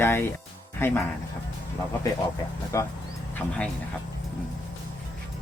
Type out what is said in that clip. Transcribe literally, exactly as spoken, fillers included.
ได้ให้มานะครับ เราก็ไปออกแบบแล้วก็ทำให้นะครับอืม